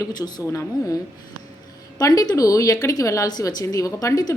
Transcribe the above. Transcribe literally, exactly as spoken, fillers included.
చూస్తూ ఉన్నాము. పండితుడు ఎక్కడికి వెళ్ళాల్సి వచ్చింది? ఒక పండితుడు.